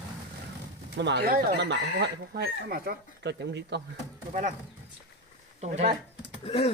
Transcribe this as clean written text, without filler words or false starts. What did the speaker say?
Maj mam, maj mam, maj mam tso. Tso ceev ntsis tau.